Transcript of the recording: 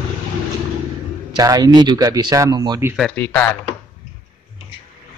Cara ini juga bisa memodif vertikal.